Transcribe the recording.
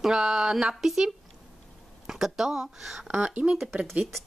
надписи. Като имайте предвид,